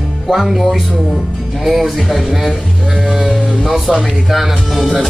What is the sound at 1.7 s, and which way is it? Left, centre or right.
Music, centre.